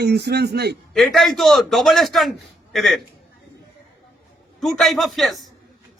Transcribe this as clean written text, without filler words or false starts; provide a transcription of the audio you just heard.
Insurance নেই। এটাই তো ডবল স্ট্যান্ড এদের, two type of face.